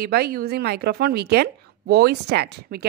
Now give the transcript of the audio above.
By using microphone we can voice chat. We can.